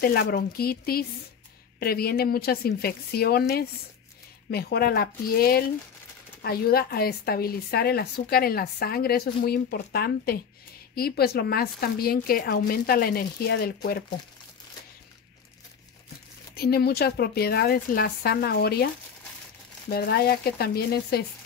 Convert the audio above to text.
La bronquitis, previene muchas infecciones, mejora la piel, ayuda a estabilizar el azúcar en la sangre, eso es muy importante. Y pues lo más también que aumenta la energía del cuerpo. Tiene muchas propiedades la zanahoria, ¿verdad? Ya que también es